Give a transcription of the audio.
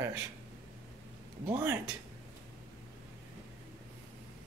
What?